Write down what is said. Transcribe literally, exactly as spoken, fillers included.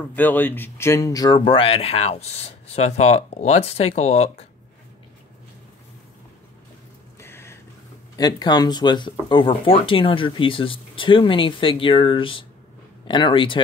Village Gingerbread House. So I thought, let's take a look. It comes with over fourteen hundred pieces, two minifigures, and it retails.